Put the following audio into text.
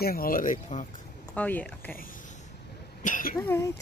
Yeah, holiday park. Oh yeah, okay. Alright.